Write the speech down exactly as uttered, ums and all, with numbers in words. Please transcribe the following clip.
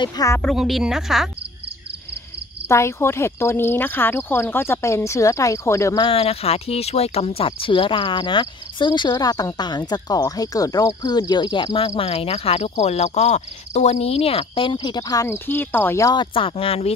พาปรุงดินนะคะ ไตรโคเทคตัวนี้นะคะ ทุกคนก็จะเป็นเชื้อไตรโคเดอร์มานะคะ ที่ช่วยกำจัดเชื้อรานะ ซึ่งเชื้อราต่างๆ จะก่อให้เกิดโรคพืชเยอะแยะมากมายนะคะ ทุกคนแล้วก็ตัวนี้เนี่ยเป็นผลิตภัณฑ์ที่ต่อยอดจากงานวิ